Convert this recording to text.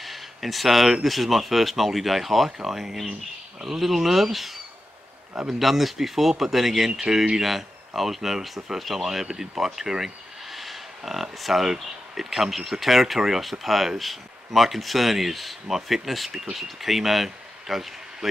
And so this is my first multi-day hike. I am a little nervous. I haven't done this before, but then again too, you know, I was nervous the first time I ever did bike touring. So it comes with the territory, I suppose. My concern is my fitness, because of the chemo does